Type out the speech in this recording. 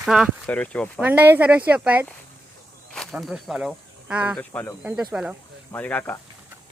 हा. सर्वेश बाप्पा. मंडळी, सर्वस्वी अप्पा आहेत. संतोष पालव. हा. संतोष पालव. संतोष पालव. माझे काका.